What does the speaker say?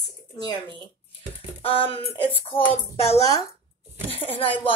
near me. It's called Bella, and I love